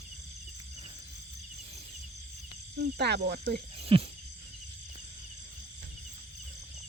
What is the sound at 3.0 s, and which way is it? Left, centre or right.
Speech, right.